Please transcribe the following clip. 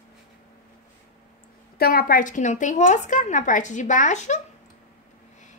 Então, a parte que não tem rosca, na parte de baixo.